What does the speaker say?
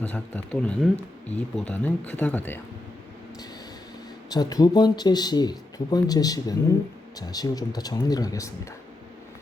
작다 또는 2보다는 크다가 돼요. 자, 두 번째 식은, 자, 식을 좀 더 정리를 하겠습니다.